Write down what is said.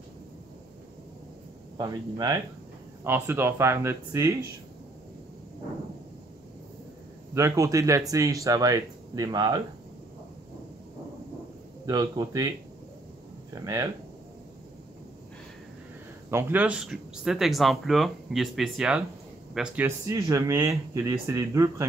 3 mm. Ensuite, on va faire notre tige. D'un côté de la tige, ça va être les mâles. De l'autre côté, femelle. Donc là, cet exemple-là, il est spécial parce que si je mets que c'est les deux premiers